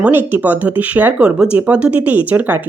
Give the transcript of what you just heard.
এমন একটি পদ্ধতি শেয়ার করব যে পদ্ধতিতে এঁচোড় কাটলে।